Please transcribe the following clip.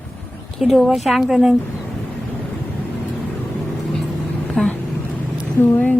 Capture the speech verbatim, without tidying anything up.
คิดดูว่าช้างตัวหนึ่ง ค่ะ สวย